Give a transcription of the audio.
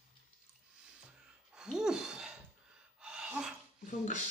Vom.